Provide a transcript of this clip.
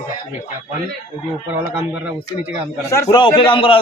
अपन वो जो ऊपर वाला काम कर रहा है, उससे नीचे काम कर रहा है। पूरा ओके काम करा।